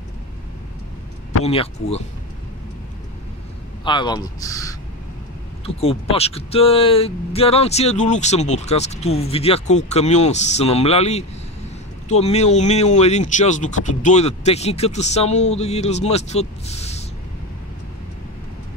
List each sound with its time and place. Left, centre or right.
1.4 s speech: centre
3.8 s a man's voice: centre
5.8 s speech: centre